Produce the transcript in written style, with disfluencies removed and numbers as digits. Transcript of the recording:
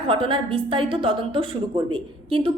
ঘটনার বিস্তারিত তদন্ত শুরু করবে। কিন্তু।